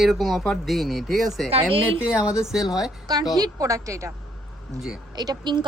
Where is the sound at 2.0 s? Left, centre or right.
Centre.